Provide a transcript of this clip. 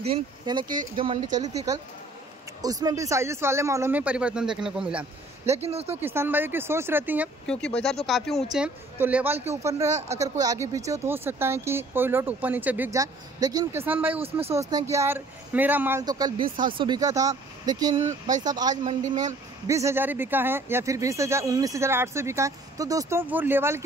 दिन यानी कि जो मंडी चली थी कल, उसमें भी साइजेस वाले मालों में परिवर्तन देखने को मिला। लेकिन दोस्तों किसान भाइयों की सोच रहती है, क्योंकि बाजार तो काफ़ी ऊंचे हैं, तो लेवल के ऊपर अगर कोई आगे पीछे हो तो हो सकता है कि कोई लोट ऊपर नीचे बिक जाए। लेकिन किसान भाई उसमें सोचते हैं कि यार मेरा माल तो कल 20,700 बिका था, लेकिन भाई साहब आज मंडी में 20,000 ही बिका है या फिर 20,000 19,800 बिका है। तो दोस्तों वो लेवल की।